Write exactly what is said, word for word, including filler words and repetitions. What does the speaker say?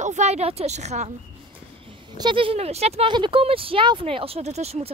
Of wij daartussen gaan. Zet, eens in de, zet maar in de comments ja of nee als we ertussen moeten.